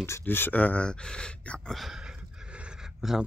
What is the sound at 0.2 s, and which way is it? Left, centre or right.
Speech, left.